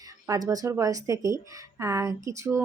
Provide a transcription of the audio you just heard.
5 বছর বয়স থেকেই কিছু।